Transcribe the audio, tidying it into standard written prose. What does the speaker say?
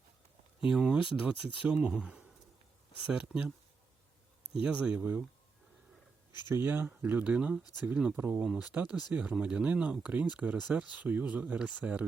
І ось 27 серпня я заявив, що я людина в цивільно-правовому статусі громадянина Української РСР Союзу РСР.